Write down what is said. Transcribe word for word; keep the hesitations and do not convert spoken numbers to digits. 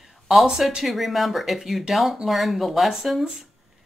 Also to remember, if you don't learn the lessons,